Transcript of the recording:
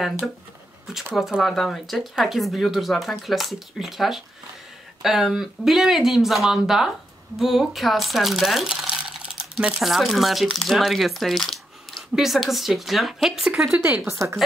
Beğendim. Bu çikolatalardan verecek. Herkes biliyordur zaten, klasik Ülker. Bilemediğim zaman da bu kasemden mesela sakız çekeceğim. Bunları göstereyim. Bir sakız çekeceğim. Hepsi kötü değil bu sakız.